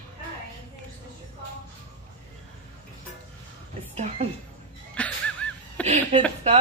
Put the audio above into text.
It's done. It's done.